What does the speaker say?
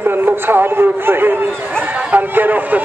Looks hard work for him, and get off the